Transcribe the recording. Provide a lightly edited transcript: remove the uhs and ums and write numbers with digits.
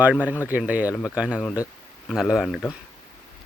പാഴ്മരങ്ങളൊക്കെ ഉണ്ട് ഏലം വെക്കാൻ, അതുകൊണ്ട് നല്ലതാണ് കേട്ടോ.